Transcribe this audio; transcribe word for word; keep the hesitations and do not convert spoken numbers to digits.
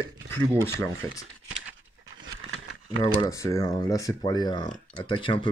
Plus grosse là en fait. Là voilà, c'est là c'est pour aller euh, attaquer un peu.